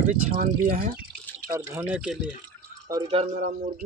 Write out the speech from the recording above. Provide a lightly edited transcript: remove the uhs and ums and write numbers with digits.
अभी छान दिए हैं और धोने के लिए। और इधर मेरा मुर्गी।